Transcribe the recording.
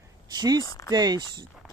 Чистейший.